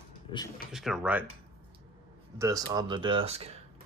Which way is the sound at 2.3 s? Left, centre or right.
Centre.